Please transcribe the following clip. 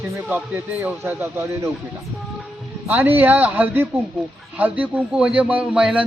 प्राप्ती येते, व्यवसाय चालतो आणि नोकरीला. आणि ह्या हळदी कुंकू म्हणजे महिलांचं.